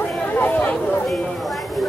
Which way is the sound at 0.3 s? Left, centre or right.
Left.